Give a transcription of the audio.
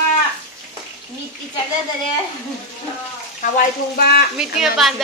ꯃꯤꯠꯇꯤ ꯆꯥꯖꯗꯔꯦ꯫ ꯍꯋꯥꯏ ꯊꯣꯡꯕ꯫ ꯃꯤꯠꯀꯤ ꯃꯄꯥꯟꯗ꯫